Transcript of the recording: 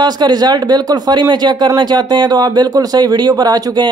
का रिजल्ट बिल्कुल फ्री में चेक करना चाहते हैं तो आप बिल्कुल सही वीडियो पर आ चुके हैं।